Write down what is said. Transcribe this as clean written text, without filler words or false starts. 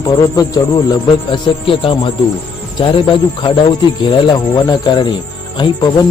પર્વત પર ચડવું લગભગ અશક્ય કામ હતું. ચારે બાજુ ખાડાઓથી ઘેરાયેલા હોવાના કારણે અહીં પવન.